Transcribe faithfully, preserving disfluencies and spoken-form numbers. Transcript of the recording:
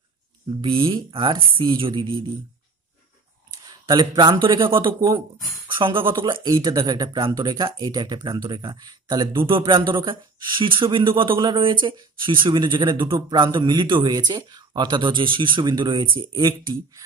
B আর C যদি দিয়ে দিই, তাহলে প্রান্তরেখা কত সংখ্যা কতগুলো? এইটা দেখো একটা প্রান্তরেখা, এইটা একটা প্রান্তরেখা, তাহলে দুটো প্রান্তরেখা। শীর্ষবিন্দু কতগুলো রয়েছে? শীর্ষবিন্দু যেখানে দুটো প্রান্ত মিলিত হয়েছে, অর্থাৎ হচ্ছে শীর্ষবিন্দু রয়েছে একটি।